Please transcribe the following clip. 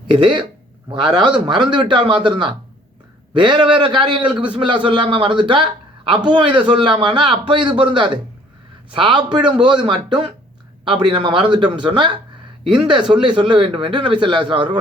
இது யாராவது மறந்து விட்டால் மாத்திரம்தான். வேறு வேறு காரியங்களுக்கு பிஸ்மில்லா சொல்லாமல் மறந்துட்டா அப்பவும் இதை சொல்லாமானா அப்போ இது பொருந்தாது. சாப்பிடும்போது மட்டும் அப்படி நம்ம மறந்துட்டோம்னு சொன்னால் இந்த சொல்லை சொல்ல வேண்டும் என்று நபி ஸல்லல்லாஹு அலைஹி வஸல்லம் அவர்கள்.